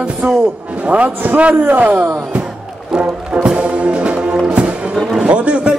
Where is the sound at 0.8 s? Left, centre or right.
Right.